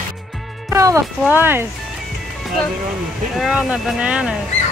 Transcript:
Look at all the flies. They're on the bananas.